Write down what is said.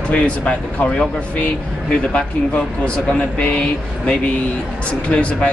Clues about the choreography, who the backing vocals are going to be, maybe some clues about